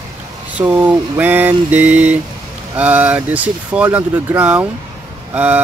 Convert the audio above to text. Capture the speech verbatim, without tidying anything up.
So when the uh, the seed fall down to the ground, uh,